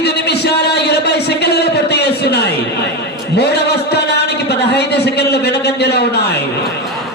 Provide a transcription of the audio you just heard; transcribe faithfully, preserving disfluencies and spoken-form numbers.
నిమిషాల ఇరవై సెకండ్లు పూర్తి చేస్తున్నాయి. మూడవ స్థానానికి పదహైదు సెకండ్లు వెనుకంజలో ఉన్నాయి.